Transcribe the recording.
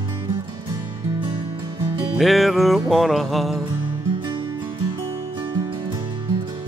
You'd never want a heart.